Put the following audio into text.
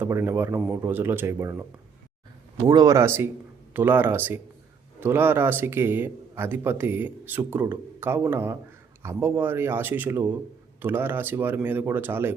నివారణ 3 రోజుల్లో చేయబడును. మూడవ రాశి తులారాశి. తులారాశికి అధిపతి శుక్రుడు. కావున అమ్మవారి ఆశీస్సులు తులారాశి వారి మీద కూడా చాలా.